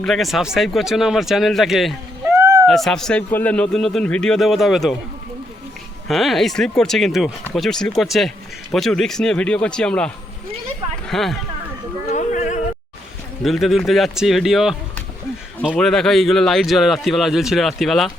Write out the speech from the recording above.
এটাকে সাবস্ক্রাইব করছো না আমার চ্যানেলটাকে? আর সাবস্ক্রাইব করলে নতুন নতুন ভিডিও দেবো তবে তো। হ্যাঁ, এই স্লিপ করছে কিন্তু, প্রচুর স্লিপ করছে, প্রচুর রিস্ক নিয়ে ভিডিও করছি আমরা। হ্যাঁ, দুলতে দুলতে যাচ্ছি ভিডিও। ওপরে দেখো এইগুলো লাইট জ্বলে রাত্রিবেলা, জ্বলছিল রাত্রিবেলা।